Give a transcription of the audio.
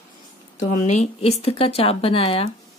तो हमने इस्थ का चाप बनाया।